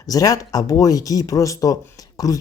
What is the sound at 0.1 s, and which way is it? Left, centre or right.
Speech, left.